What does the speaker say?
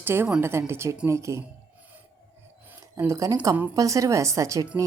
ఉండదండి చట్నీకి. అందుకని కంపల్సరీ వేస్తా చట్నీ.